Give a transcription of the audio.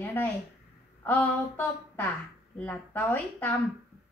Ở đây 어둡다 là tối tăm.